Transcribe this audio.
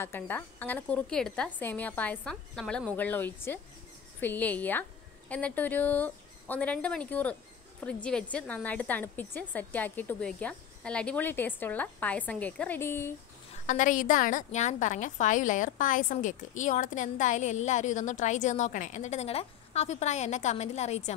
ആക്കണ്ട. അങ്ങനെ കുറുക്കിയെടുത്ത സേമിയ പായസം നമ്മൾ മുകളിലൊഴിച്ച് ഫില്ല് ചെയ്യുക. എന്നിട്ടൊരു 1-2 മണിക്കൂർ ഫ്രിഡ്ജിൽ വെച്ച് നന്നായിട്ട് തണുപ്പിച്ച് സെറ്റാക്കിയിട്ട് ഉപയോഗിക്കുക. നല്ല അടിപൊളി ടേസ്റ്റുള്ള പായസം കേക്ക് റെഡി. അന്നേരം ഇതാണ് ഞാൻ പറഞ്ഞ 5 ലെയർ പായസം കേക്ക്. ഈ ഓണത്തിന് എന്തായാലും എല്ലാവരും ഇതൊന്ന് ട്രൈ ചെയ്ത് നോക്കണേ. എന്നിട്ട് നിങ്ങളുടെ അഭിപ്രായം എന്നെ കമൻറ്റിൽ അറിയിച്ചാൽ.